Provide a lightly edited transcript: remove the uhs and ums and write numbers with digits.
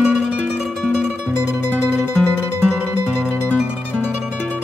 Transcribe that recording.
(no speech)